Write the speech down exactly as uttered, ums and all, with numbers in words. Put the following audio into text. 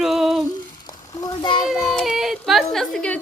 Burada Evet, bak nasıl.